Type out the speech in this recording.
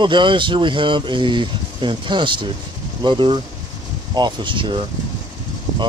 Hello guys, here we have a fantastic leather office chair.